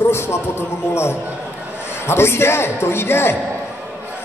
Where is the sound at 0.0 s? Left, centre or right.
Left.